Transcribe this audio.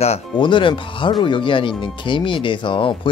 오늘은 바로 여기 안에 있는 개미에 대해서.